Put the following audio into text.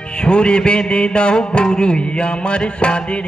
সুরে বেঁধে দাও গুরুই আমার সাদের।